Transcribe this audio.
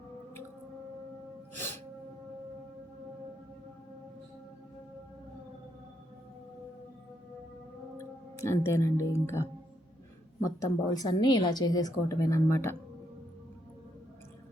అంతేనండి, ఇంకా మొత్తం బౌల్స్ అన్నీ ఇలా చేసేసుకోవటమేనమాట.